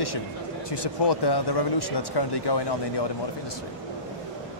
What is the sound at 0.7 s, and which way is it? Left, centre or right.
Speech, left.